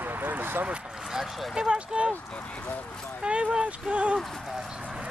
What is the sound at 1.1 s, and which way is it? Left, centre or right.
Speech, centre.